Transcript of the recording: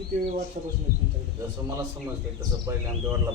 किती वर्षापासून आहे तुमच्याकडे? जसं मला समजते तसं पहिले आमच्या वडिला.